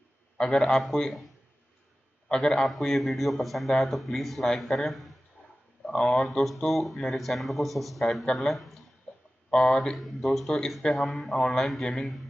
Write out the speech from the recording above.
अगर आपको ये वीडियो पसंद आया तो प्लीज़ लाइक करें और दोस्तों मेरे चैनल को सब्सक्राइब कर लें। और दोस्तों इस पे हम ऑनलाइन गेमिंग।